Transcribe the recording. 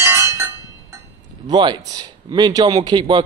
Right, me and John will keep working.